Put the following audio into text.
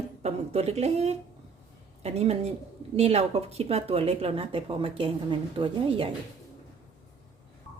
ปลาหมึกตัวเล็กๆ อันนี้มันนี่เราก็คิดว่าตัวเล็กแล้วนะ แต่พอมาแกงทำไมมันตัวใหญ่ใหญ่